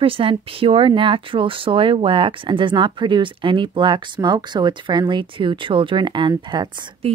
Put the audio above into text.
Pure natural soy wax and does not produce any black smoke, so it's friendly to children and pets. The